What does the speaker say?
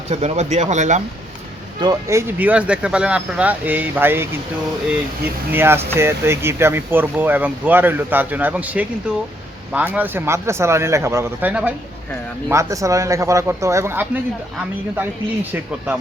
আচ্ছা, ধন্যবাদ দিয়ে ফেলাইলাম। তো এই যে ভিউয়ার্স দেখতে পেলেন আপনারা, এই ভাই কিন্তু এই গিফট নিয়ে আসছে। তো এই গিফট আমি পরবো এবং দোয়া রইল তার জন্য। এবং সে কিন্তু বাংলাদেশে মাদ্রাসা লাইনে লেখাপড়া করতো, তাই না ভাই? হ্যাঁ, আমি মাদ্রাসা লাইনে লেখাপড়া করতো। এবং আপনি কিন্তু, আমি কিন্তু আগে ক্লিন শেভ করতাম।